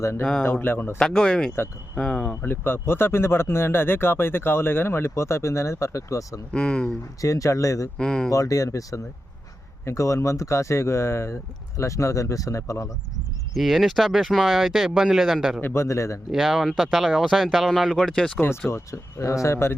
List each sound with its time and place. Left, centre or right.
0.4 s speech: left
0.9 s speech: centre
2.4 s speech: left
6.5 s speech: centre
7.2 s speech: left
7.9 s speech: centre
8.3 s speech: left
13.5 s speech: centre
15.6 s speech: left
16.3 s speech: centre
17.9 s speech: centre
18.7 s speech: left